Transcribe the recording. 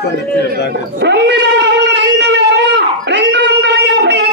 9వ round 2250.